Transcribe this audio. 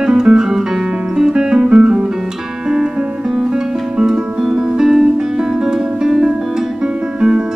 (no speech)